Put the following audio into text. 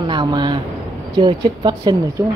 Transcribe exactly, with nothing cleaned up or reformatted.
Nào mà chưa chích vaccine thì chúng.